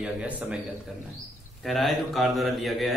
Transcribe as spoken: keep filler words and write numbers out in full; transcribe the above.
लिया गया समय ज्ञात करना है। कह रहा है जो कार द्वारा लिया गया है।